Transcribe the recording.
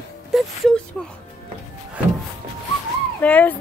That's so small. There's